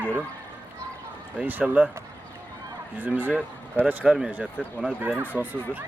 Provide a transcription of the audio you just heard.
Diyorum. Ve inşallah yüzümüzü kara çıkarmayacaktır. Ona güvenim sonsuzdur.